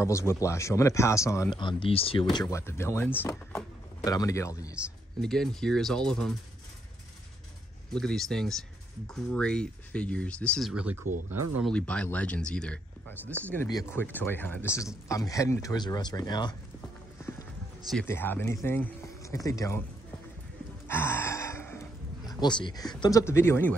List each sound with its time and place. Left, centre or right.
0.0 s speech: centre
2.3 s speech: centre
7.9 s speech: centre
20.8 s gasp: centre
22.2 s speech: centre